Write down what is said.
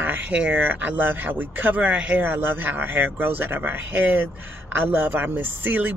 Our hair. I love how we cover our hair. I love how our hair grows out of our head. I love our Miss Celie.